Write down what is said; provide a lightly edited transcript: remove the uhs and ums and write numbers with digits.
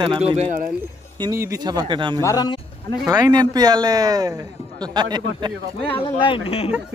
Ini idi chaba keda men. Line en peya le.